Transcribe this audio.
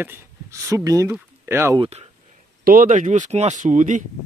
Subindo é a outra. Todas duas com açude.